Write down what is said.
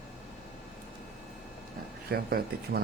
เครื่องเปิดติดขึ้นมา